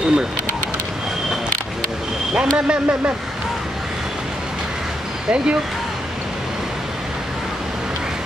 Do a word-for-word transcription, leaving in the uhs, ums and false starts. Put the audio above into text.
Ma'am ma'am ma'am ma'am ma'am thank you.